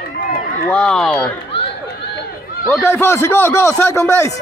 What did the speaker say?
Wow. Okay, Fonzie, go, go, second base.